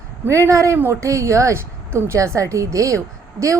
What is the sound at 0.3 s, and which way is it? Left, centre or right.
A woman's voice, right.